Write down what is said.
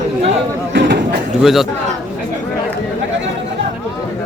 ডুবে যাচ্ছে।